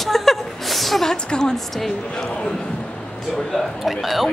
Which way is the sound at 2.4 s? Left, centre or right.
Centre.